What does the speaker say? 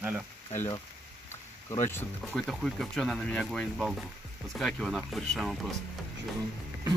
Алло. Алло. Короче, тут какой-то хуй копченый на меня гонит балку. Подскакивай, нахуй, решаем вопрос. Что там?